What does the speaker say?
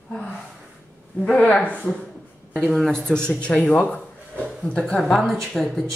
Да. Налила Настюше чаек. Вот такая баночка, это